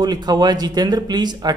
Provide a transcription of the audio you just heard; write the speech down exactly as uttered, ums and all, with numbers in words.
लिखा हुआ है जितेंद्र प्लीज।